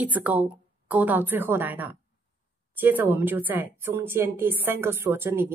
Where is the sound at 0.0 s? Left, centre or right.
Centre.